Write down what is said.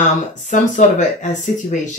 Some sort of a situation.